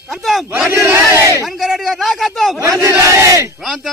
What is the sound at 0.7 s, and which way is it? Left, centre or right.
Battle cry, right.